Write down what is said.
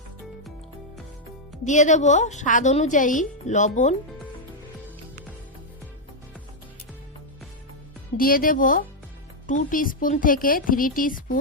দিয়ে দেব স্বাদ অনুযায়ী লবণ। দিয়ে দেব 2 টিস্পুন থেকে 3 টিস্পুন।